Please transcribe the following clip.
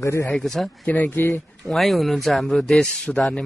गरिरहेको छ, किनकि उहाँै हुनुहुन्छ हाम्रो देश सुधार्ने।